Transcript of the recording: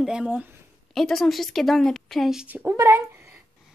H&M-u. I to są wszystkie dolne części ubrań.